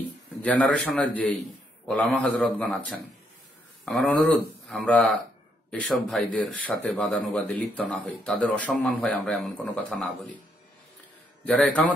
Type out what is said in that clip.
জেনারেশনের যেই ওলামা হযরতগণ আছেন, আমার অনুরোধ, আমরা এসব ভাইদের সাথে বাদানুবাদে লিপ্ত না হই, তাদের অসম্মান হয় আমরা এমন কোনো কথা না বলি। যারা একামত।